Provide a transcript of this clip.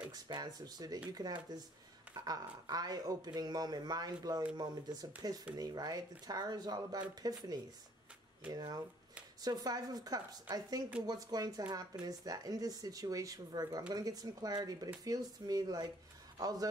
Expansive, so that you can have this eye-opening moment, mind-blowing moment, this epiphany, right? The Tarot is all about epiphanies, you know? So Five of Cups, I think what's going to happen is that in this situation, Virgo, I'm going to get some clarity, but it feels to me like although